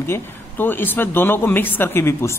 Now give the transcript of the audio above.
तो इसमें दोनों को मिक्स करके भी पूछते।